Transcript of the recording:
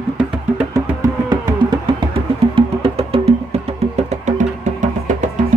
(no speech)